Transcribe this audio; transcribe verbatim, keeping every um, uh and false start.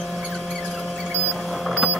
(no speech)